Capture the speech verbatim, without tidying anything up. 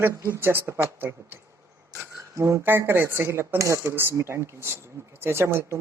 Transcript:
दूध जास्त पातळ होते, म्हणून काय करायचं, ह्याला पंधरा ते वीस मिनिट आणखी शिजवून घ्यायचं. याच्यामध्ये.